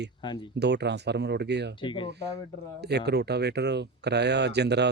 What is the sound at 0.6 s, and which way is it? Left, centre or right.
Speech, right.